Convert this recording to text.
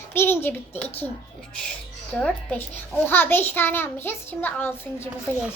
Birinci bitti. 2, 3, 4, 5. Oha, 5 tane yapmışız. Şimdi altıncımıza geçelim.